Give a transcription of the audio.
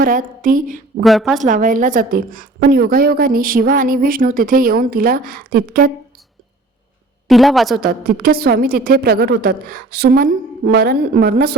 ती गळफास लावायला जाते. पण योगायोगाने शिवा आणि विष्णू तिथे येऊन तिला वाचवतात. तितक्यात स्वामी तिथे प्रगट होतात. सुमन मरण.